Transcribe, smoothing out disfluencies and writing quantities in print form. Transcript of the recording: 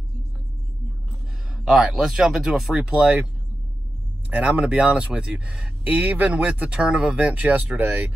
All right, let's jump into a free play. And I'm going to be honest with you, even with the turn of events yesterday,